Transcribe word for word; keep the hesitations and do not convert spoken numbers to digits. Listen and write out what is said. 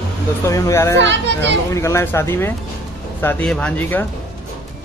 दोस्तों अभी हम लोग जा रहे हैं, हम लोग को भी निकलना है शादी में, शादी है भांजी का।